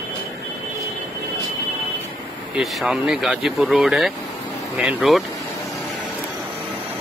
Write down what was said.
ये सामने गाजीपुर रोड है, मेन रोड।